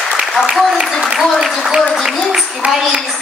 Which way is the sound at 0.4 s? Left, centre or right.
Centre.